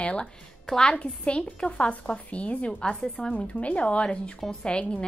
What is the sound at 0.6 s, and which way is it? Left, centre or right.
Speech, centre.